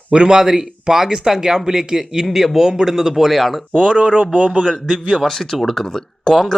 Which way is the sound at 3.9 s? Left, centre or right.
Right.